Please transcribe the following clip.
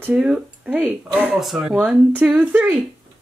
2, hey. Oh, sorry. 1, 2, 3.